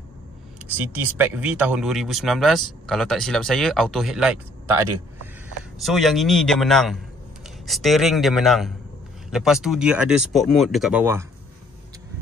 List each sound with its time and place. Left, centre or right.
0.6 s speech: centre